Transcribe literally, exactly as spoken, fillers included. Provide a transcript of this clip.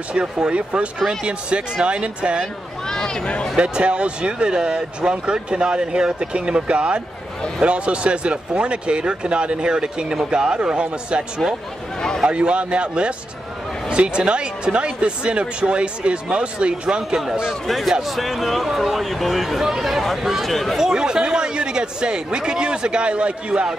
Here for you, First Corinthians six, nine, and ten, that tells you that a drunkard cannot inherit the kingdom of God. It also says that a fornicator cannot inherit a kingdom of God, or a homosexual. Are you on that list? See, tonight, tonight the sin of choice is mostly drunkenness. yes. Thanks for standing up for what you believe in. I appreciate it. We, we want you to get saved. We could use a guy like you out.